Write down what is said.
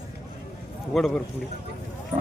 वडभर पुढे.